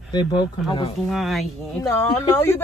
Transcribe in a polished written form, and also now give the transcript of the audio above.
They both coming out. I was lying. No, no, you.